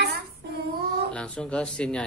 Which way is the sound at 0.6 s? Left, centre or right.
Right.